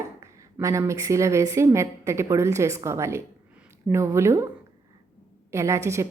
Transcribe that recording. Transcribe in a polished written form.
మనం మిక్సీలో వేసి మెత్తటి పొడులు చేసుకోవాలి. నువ్వులు, ఎలాచి.